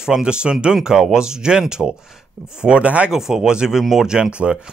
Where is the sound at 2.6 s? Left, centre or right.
Right.